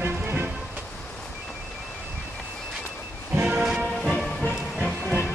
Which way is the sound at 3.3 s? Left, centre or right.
Right.